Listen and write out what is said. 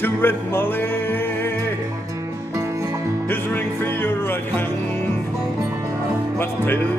To Red Molly, his ring for your right hand, must tell.